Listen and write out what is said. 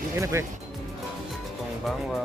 Ini be. Konbanwa.